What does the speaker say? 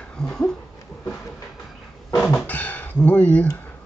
Вот. Ну и